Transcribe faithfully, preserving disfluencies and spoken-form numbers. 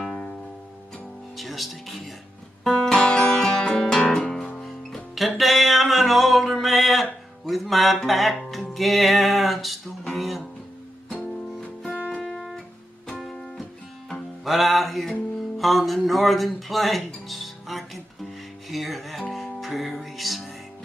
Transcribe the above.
Just a kid. Today I'm an older man with my back against the wind. But out here on the northern plains, I can hear that prairie sing.